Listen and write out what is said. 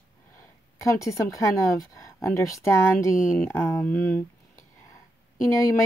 Come to some kind of understanding. You know, you might